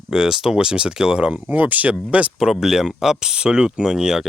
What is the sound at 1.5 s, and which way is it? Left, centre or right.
Speech, right.